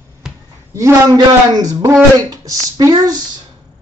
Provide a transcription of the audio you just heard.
Young Guns, Blake Spears.